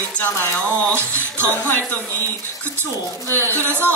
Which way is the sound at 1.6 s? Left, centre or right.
Left.